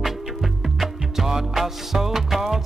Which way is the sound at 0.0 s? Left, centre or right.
Centre.